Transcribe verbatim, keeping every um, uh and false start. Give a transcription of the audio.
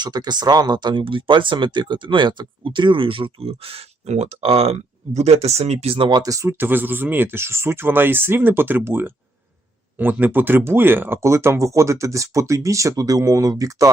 Що таке срана, там і будуть пальцями тикати. Ну, я так утрірую, жартую. От, а будете самі пізнавати суть, то ви зрозумієте, що суть вона і слів не потребує. От, не потребує, а коли там виходите десь в потойбіччя, туди, умовно, в бік.